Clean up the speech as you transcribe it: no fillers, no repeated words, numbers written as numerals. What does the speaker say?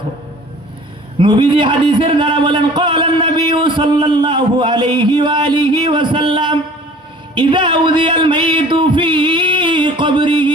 নবীজি হাদিসের দ্বারা বলেন, ক্বালান নবী সাল্লাল্লাহু আলাইহি ওয়া আলিহি ওয়াসাল্লাম, ইযা উযিয়াল মাইয়িতু ফি কবরিহি।